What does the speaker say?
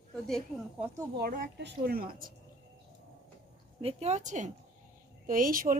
তো দেখুন কত বড় একটা শোল মাছ, দেখতে পাচ্ছেন? তো এই শোল।